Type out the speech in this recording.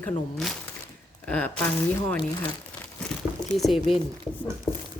ขนม ปังยี่ห้อนี้ครับ ที่เซเว่น